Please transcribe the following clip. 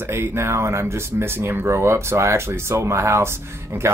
8 now, and I'm just missing him grow up. So I actually sold my house in